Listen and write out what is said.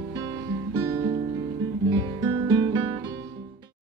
(no speech)